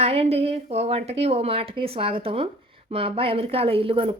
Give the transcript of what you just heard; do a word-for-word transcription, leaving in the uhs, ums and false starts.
Hi అండి, ఓ వంటకి ఓ మాటకి స్వాగతం. మా అబ్బాయి అమెరికాలో ఇల్లు కొను.